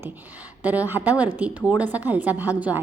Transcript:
तर हातावरती थोडासा खालचा भाग जो आहे.